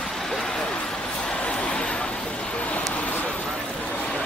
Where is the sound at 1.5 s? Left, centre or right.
Left.